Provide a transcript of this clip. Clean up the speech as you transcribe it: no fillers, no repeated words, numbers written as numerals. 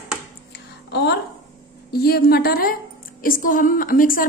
और ये मटर है, इसको हम मिक्सर।